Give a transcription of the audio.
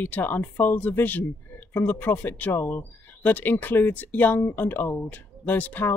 Peter unfolds a vision from the prophet Joel that includes young and old, those